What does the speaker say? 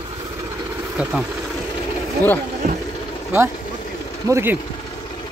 खत्म। पूरा। हाँ? मुदगिम।